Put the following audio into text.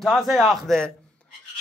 ممتازة ياخذه.